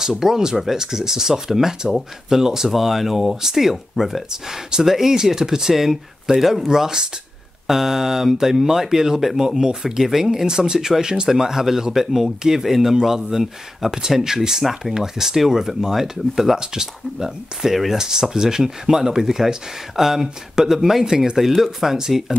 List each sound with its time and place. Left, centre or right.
0.2 s speech: centre
2.8 s speech: centre
4.3 s speech: centre
6.7 s speech: right
14.6 s speech: centre
16.5 s speech: right